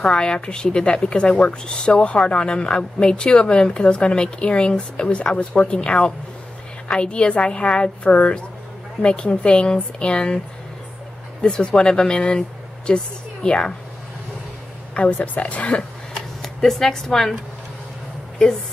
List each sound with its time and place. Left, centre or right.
0.0 s a woman's voice: left
11.4 s speech: left
15.0 s speech: left
16.4 s a woman's voice: centre